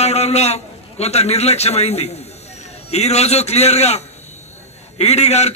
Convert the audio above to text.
రావడంలో కొంత నిర్లక్ష్యమైంది. ఈ రోజు క్లియర్ గా ఈడీ గారి.